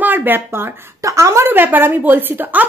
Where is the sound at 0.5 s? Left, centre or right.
Right.